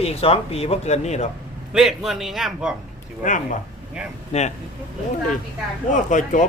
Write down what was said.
อีก2 ปีบ่เกินนี้ดอก เลขงวดนี้งามพร้อม งามบ่ งาม เนี่ยโอ้ยโอ้ยข่อยจบ